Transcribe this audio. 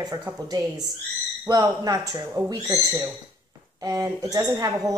For a couple days. Well, not true, a week or two. And it doesn't have a whole